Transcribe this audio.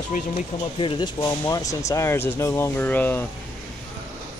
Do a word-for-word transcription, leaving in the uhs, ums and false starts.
That's the reason we come up here to this Walmart, since ours is no longer uh,